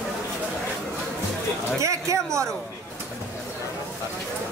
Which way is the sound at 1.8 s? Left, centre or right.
Right.